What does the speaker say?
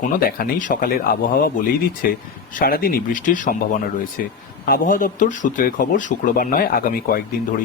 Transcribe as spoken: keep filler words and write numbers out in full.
কোনো দেখা নেই। সকালের আবহাওয়া বলেই দিচ্ছে সারাদিনই বৃষ্টির সম্ভাবনা রয়েছে। আবহাওয়া দপ্তর সূত্রের খবর, শুক্রবার নয়, আগামী কয়েকদিন ধরেই।